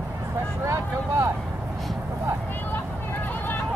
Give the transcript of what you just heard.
Pressure out, go by. Go by.